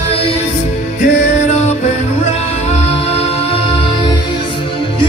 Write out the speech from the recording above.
Get up and rise.